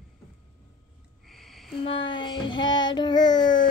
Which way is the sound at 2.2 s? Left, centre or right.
Centre.